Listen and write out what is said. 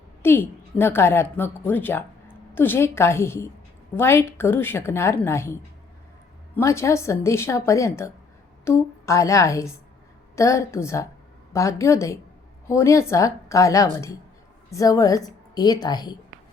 ती नकारात्मक ऊर्जा तुझे काहीही वाईट करू शकणार नाही. माझ्या संदेशापर्यंत तू आला आहेस तर तुझा भाग्योदय होण्याचा कालावधी जवळच येत आहे.